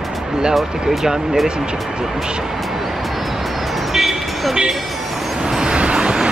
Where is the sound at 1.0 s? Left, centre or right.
Centre.